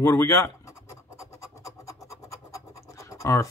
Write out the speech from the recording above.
What do we got? Our